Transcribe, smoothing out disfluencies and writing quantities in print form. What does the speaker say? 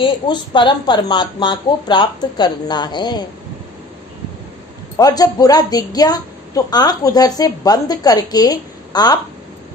उस परम परमात्मा को प्राप्त करना है। और जब बुरा दिख गया तो आंख उधर से बंद करके आप।